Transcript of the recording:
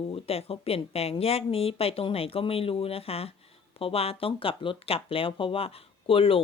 แต่เขาเปลี่ยนแปลงแยกนี้ไปตรงไหนก็ไม่รู้นะคะ เพราะว่าต้องกลับรถกลับแล้ว เพราะว่ากลัวหลง